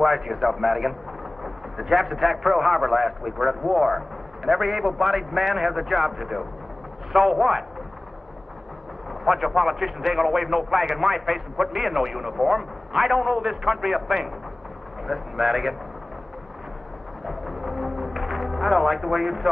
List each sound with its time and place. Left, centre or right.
0.0 s a man's voice: centre
9.2 s a man's voice: centre
17.3 s music: centre